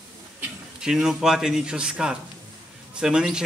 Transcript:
Cine nu poate nici uscat, să mănânce.